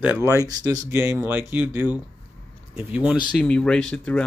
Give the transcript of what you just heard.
That likes this game like you do. If you want to see me race it throughout.